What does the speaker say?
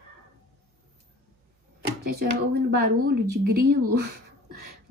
Gente, eu ouvindo barulho de grilo.